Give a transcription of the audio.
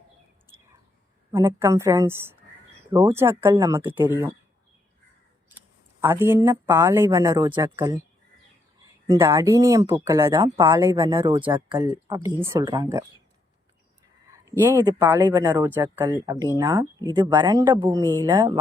வணக்கம் ஃப்ரெண்ட்ஸ். ரோஜாக்கள் நமக்கு தெரியும். அது என்ன பாலைவன ரோஜாக்கள்? இந்த அடீனியம் பூக்களை தான் பாலைவன ரோஜாக்கள் அப்படின்னு சொல்கிறாங்க. ஏன் இது பாலைவன ரோஜாக்கள் அப்படின்னா, இது வறண்ட பூமியில்.